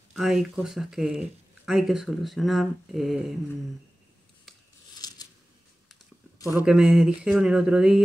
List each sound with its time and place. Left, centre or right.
0.1 s speech: centre
4.5 s scissors: centre
4.9 s a sound: centre
6.5 s speech: centre